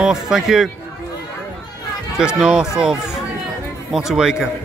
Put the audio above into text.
North, thank you. Just north of Motueka.